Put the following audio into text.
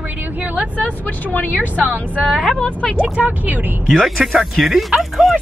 Radio here. Let's switch to one of your songs. How about let's play TikTok Cutie? You like TikTok Cutie? Of course.